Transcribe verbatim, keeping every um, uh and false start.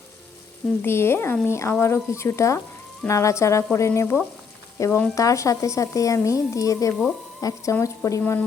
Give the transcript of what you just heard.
দিয়ে আমি আবারও কিছুটা নাড়াচাড়া করে নেব এবং তার সাথে সাথে আমি দিয়ে দেব এক চামচ পরিমাণ।